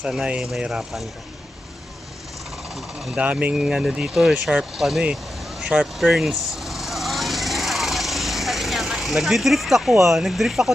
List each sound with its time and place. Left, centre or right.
0.0 s speech: centre
2.7 s speech: centre
3.2 s speech: right
3.5 s speech: centre
5.9 s vehicle: centre
10.0 s speech: centre